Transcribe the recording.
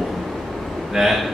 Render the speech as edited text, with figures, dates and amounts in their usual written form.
นะ